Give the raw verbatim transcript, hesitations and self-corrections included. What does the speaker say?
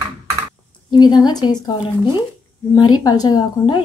ఈ విధంగా చేసుకోవాలండి, మరీ పలచగా కాకుండా.